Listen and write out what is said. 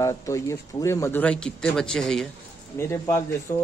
तो ये पूरे मदुराई कितने बच्चे हैं ये? मेरे पास जैसो।